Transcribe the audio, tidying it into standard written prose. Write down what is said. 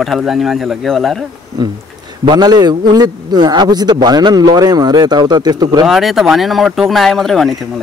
गोठालो जाने मान्छेलाई के होला र? भन्नाले उनले आफूसित भनेनन् लडे भनेर यताउता त्यस्तो कुरा? लडे त भनेन, मलाई टोक्न आयो मात्रै भनेको थियो मलाई।